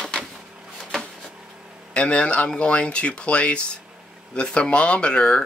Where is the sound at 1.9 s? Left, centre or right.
Left.